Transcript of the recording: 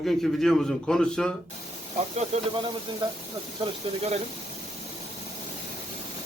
Bugünkü videomuzun konusu aktüatörlü vanamızın da nasıl çalıştığını görelim.